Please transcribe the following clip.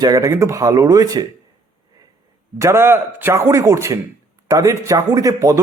জায়গাটা কিন্তু ভালো রয়েছে। যারা চাকুরি করছেন তাদের চাকুরিতে।